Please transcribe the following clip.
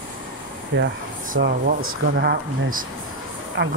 Yeah, so what's going to happen is I'm